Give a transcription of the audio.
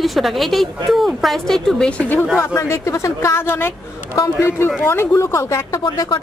300 টাকা। এটা একটু প্রাইসটা একটু বেশি, যেহেতু আপনারা দেখতে পাচ্ছেন কাজ অনেক, কমপ্লিটলি অনেকগুলো কলকা, একটা পর্দায় কটা?